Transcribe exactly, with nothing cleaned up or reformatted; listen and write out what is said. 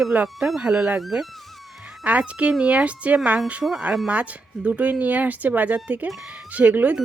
ব্লগটা ভালো লাগবে। আজকে নিয়ে আসছে মাংস আর মাছ দুটোই নিয়ে আসছে বাজার থেকে, সেগুলোই।